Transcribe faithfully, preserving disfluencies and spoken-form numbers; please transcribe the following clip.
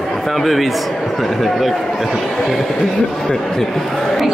I found boobies. Look.